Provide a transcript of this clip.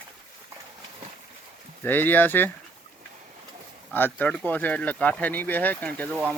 જઈ રહ્યા છે. આ તડકો છે એટલે કાંઠે નહીં બેસે, કારણ કે જો આમાં.